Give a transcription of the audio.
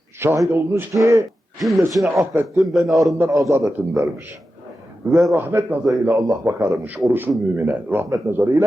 Şahit olunuz ki cümlesini affettim ve narından azat ettim dermiş. Ve rahmet nazarıyla Allah bakarmış oruçlu mümine. Rahmet nazarıyla.